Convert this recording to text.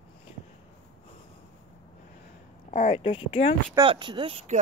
Alright, there's a downspout to this